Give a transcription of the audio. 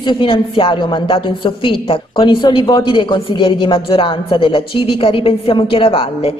Finanziario mandato in soffitta con i soli voti dei consiglieri di maggioranza della Civica Ripensiamo Chiaravalle.